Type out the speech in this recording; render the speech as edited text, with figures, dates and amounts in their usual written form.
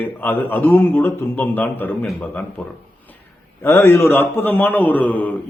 அதுவும் கூட துன்பம் தான் தரும் என்பதுதான் பொருள். அதாவது இதில் ஒரு அற்புதமான ஒரு